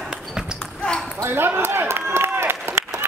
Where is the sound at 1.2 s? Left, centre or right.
Right.